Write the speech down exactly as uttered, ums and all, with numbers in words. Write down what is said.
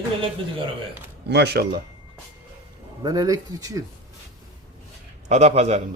Elletmedik arabaya. Maşallah. Ben elektrikçiyim. Adapazarı'nda.